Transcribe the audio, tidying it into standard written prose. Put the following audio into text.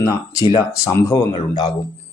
ചില സംഭവങ്ങളുണ്ടാകും.